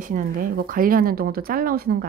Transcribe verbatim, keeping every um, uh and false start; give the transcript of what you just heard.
시는데 이거 관리하는 동안도 잘라오시는 거.